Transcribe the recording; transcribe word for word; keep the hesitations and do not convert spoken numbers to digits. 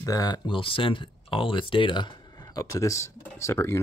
that will send all of its data up to this separate unit.